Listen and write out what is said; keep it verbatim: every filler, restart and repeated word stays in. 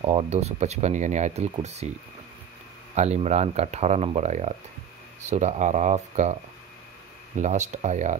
और दो सौ पचपन यानी आयतुल कुर्सी, आल इमरान का अठारह नंबर आयात, सूरा आराफ़ का लास्ट आयात।